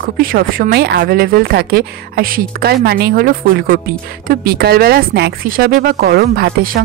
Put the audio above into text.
সবসময় অ্যাভেলেবেল থাকে, আর শীতকাল মানেই হলো ফুলকপি। তো বিকালবেলা স্ন্যাক্স হিসাবে বা গরম ভাতের সঙ্গে।